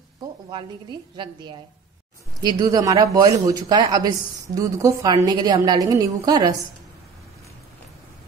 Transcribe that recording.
को उबालने के लिए रख दिया है। ये दूध हमारा बॉईल हो चुका है। अब इस दूध को फाड़ने के लिए हम डालेंगे नींबू का रस।